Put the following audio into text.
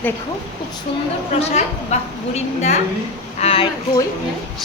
দেখো খুব সুন্দর প্রসাদ, বাহ, বুরিন্দা আর খই।